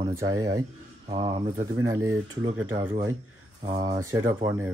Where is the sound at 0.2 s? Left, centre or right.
Centre.